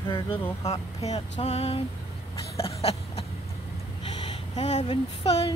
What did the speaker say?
Her little hot pants on. Having fun.